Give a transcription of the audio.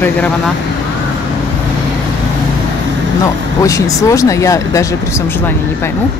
Но очень сложно, я даже при всем желании не пойму.